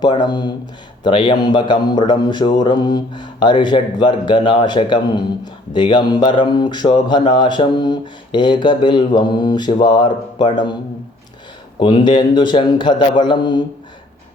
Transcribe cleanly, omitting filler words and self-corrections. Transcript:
Tryambakam మృడం శూరం అరిషడ్వర్గనాశకం Digambaram క్షోభనాశం ఏకబిల్వం శివార్పణం. కుందేందు శంఖధవళం.